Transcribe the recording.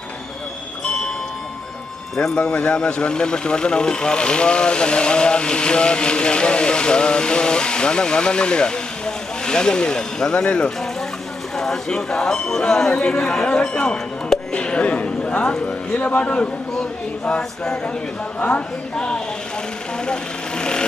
త్ర్యంబకం యజామహే సుగంధిం పుష్టివర్ధనం. గంధం, గంధం నీళ్ళుగా. గంధం నీళ్ళు. గంధం నీళ్ళు. నీళ్ళ బాటలు.